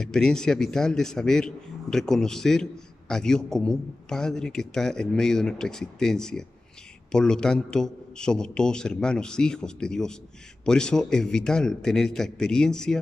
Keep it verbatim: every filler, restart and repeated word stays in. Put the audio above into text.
Experiencia vital de saber reconocer a Dios como un Padre que está en medio de nuestra existencia. Por lo tanto, somos todos hermanos, hijos de Dios. Por eso es vital tener esta experiencia.